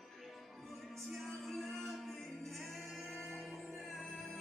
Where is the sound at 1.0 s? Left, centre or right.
Centre.